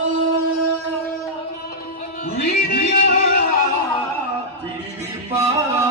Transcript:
ವೀಣೆಯ ಪಿಡಿದಿರ್ಪ.